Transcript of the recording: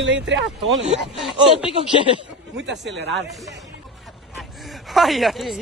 Entrei atônito. Você fica o quê? Muito acelerado. Olha.